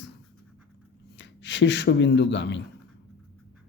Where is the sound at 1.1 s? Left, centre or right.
Left.